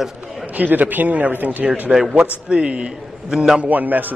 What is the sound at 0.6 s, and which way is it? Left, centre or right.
A man's voice, right.